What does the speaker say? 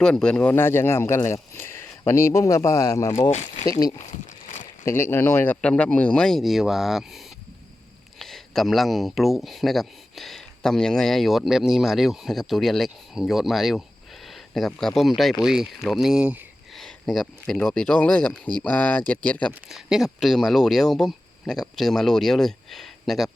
ต้วนเปือนก็น่าจะงามกันเลยครับ วันนี้ผมก็พามาบอกเทคนิค เล็กๆน้อยๆครับสำหรับมือใหม่ที่ว่า กำลังปลูกนะครับ ทำยังไงให้โยดแบบนี้มาเร็วนะครับทุเรียนเล็กโยดมาเร็ว นะครับกับผมได้ปุ๋ยรอบนี้ นะครับเป็นรอบที่สองเลยครับ2577ครับนี่ครับซื้อมาโลเดียวของผมนะครับซื้อมาโลเดียวเลย นะครับ